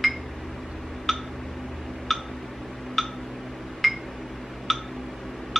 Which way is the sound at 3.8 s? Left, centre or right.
Centre.